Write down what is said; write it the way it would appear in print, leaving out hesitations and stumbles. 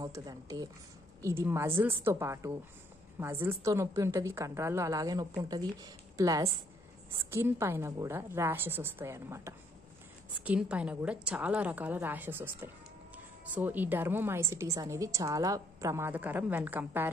ఏమవుతుందంటే ఇది మజిల్స్తో పాటు, మజిల్స్తో నొప్పి ఉంటుంది, కండరాల్లో అలాగే నొప్పి ఉంటుంది, ప్లస్ స్కిన్ పైన కూడా ర్యాషెస్ వస్తాయి అన్నమాట. స్కిన్ పైన కూడా చాలా రకాల ర్యాషెస్ వస్తాయి. సో ఈ డర్మోమైసిటీస్ అనేది చాలా ప్రమాదకరం when compare.